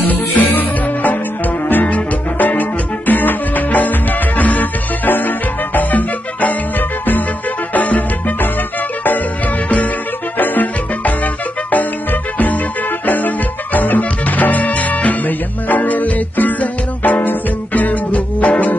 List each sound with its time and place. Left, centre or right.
0.0 s music: left
7.7 s music: left
10.3 s music: left